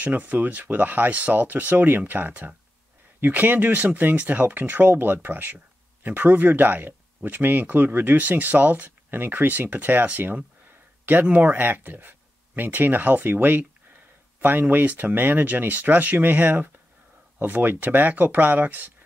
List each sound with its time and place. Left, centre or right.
0.0 s speech: right